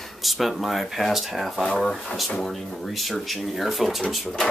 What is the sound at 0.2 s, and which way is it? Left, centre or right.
Speech, centre.